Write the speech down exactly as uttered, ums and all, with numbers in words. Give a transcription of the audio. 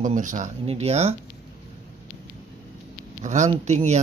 Pemirsa. Ini dia ranting yang